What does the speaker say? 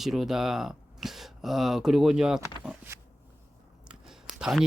것이로다. 그리고 이제.